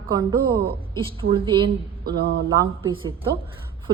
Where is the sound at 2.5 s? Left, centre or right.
Centre.